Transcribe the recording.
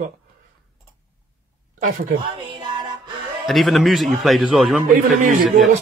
African. And even the music you played as well. Do you remember? Even the music, yeah.